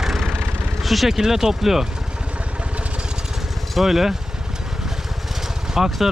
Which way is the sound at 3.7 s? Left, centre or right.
Centre.